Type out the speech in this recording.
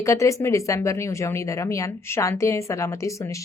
31મી ડિસેમ્બરની ઉજવણી દરમિયાન શાંતિ અને સલામતી સુનિશ્ચિત.